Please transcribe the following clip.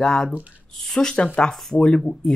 Sustentar fôlego e